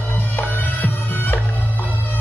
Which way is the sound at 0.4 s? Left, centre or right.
Left.